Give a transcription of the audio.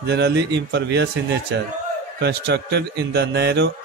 Generally impervious in nature. Constructed in the narrow